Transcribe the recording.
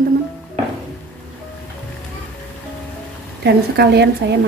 Teman-teman. Dan sekalian saya